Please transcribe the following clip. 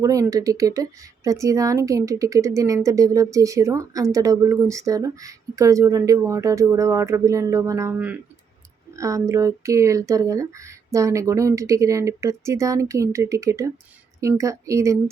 కూడా entry ticket. ప్రతిదానికి entry ticket. దీన్ని ఎంత డెవలప్ చేసారో అంత డబ్బులు గుంజుతారు. ఇక్కడ చూడండి, వాటర్ కూడా, వాటర్ బెలూన్లో మనం అందులో ఎక్కి వెళ్తారు కదా, దానికి కూడా ఎంట్రీ టికెట్ అండి. ప్రతి దానికి ఎంట్రీ టికెట్. ఇంకా ఇది.